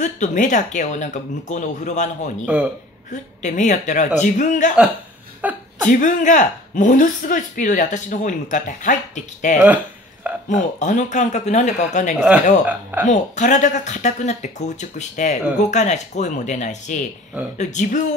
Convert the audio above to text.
ふっと目だけをなんか向こうのお風呂場の方に、ふって目やったら、自分がものすごいスピードで私の方に向かって入ってきて、もうあの感覚なんだかわかんないんですけど、もう体が硬くなって硬直して動かないし、声も出ないし、自分。